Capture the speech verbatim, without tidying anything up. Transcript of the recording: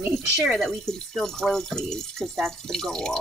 Make sure that we can still close these, 'cause that's the goal.